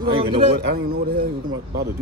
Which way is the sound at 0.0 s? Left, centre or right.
Right.